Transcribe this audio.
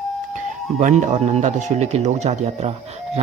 बंड और नंदा दशोली की लोकजात यात्रा।